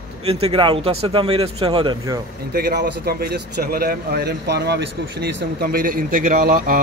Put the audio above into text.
Integrálu, ta se tam vejde s přehledem, že jo? Integrála se tam vejde s přehledem a jeden pán má vyzkoušený, jestli mu tam vejde integrála a